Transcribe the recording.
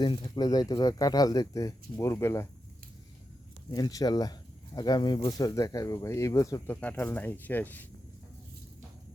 দিন থাকলে যাইতো কাঁঠাল দেখতে ভোরবেলা। ইনশাল্লাহ আগামী বছর দেখাইবো ভাই, এই বছর তো কাঁঠাল নাই, শেষ।